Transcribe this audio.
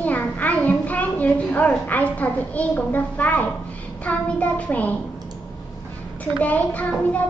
I am 10 years old. I study in Gongdeok 5. Tommy the Train. Today, Tommy the